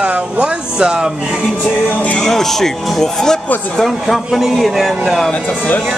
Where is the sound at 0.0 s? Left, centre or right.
Right.